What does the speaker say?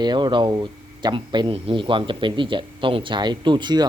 แล้วเราจำเป็นมีความจำเป็นที่จะต้องใช้ตู้เชื่อม